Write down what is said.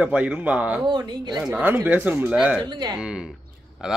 இருமா, நானும் பேசணும்ல. சொல்லுங்க.